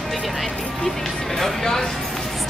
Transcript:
Again, I think he thinks you're. Can I help you guys?